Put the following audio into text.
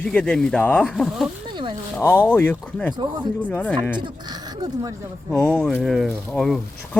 보시게 됩니다. 겁나게 많이 잡았어요. 아우, 얘 크네. 큰 적어도 지금 하네. 삼치도 큰 거 두 마리 잡았어요. 예. 아유, 축하.